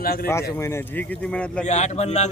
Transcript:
5 महिन्याची. ही किती महिन्यात लागली? 8 महिने.